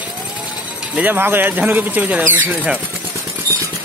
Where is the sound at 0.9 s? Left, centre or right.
Right.